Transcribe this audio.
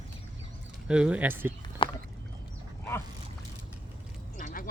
เออแอซิด หนัก